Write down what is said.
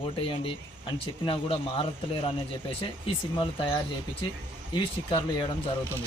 ఓటేయండి అని చెప్పినా కూడా మారతలేరు అని చెప్పేసి ఈ సింబల్ తయారు చేయించి ఇవి స్టిక్కర్లు వేయడం జరుగుతుంది.